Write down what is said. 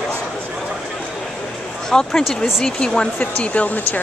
All printed with ZP150 build material.